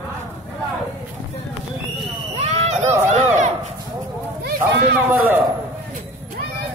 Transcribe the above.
Hello hello, committee మెంబర్లు.